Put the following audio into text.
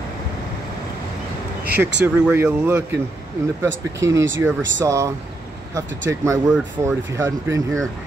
Chicks everywhere you look, and in the best bikinis you ever saw. Have to take my word for it if you hadn't been here.